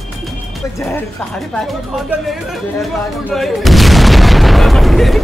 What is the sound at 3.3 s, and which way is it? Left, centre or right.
Speech, centre.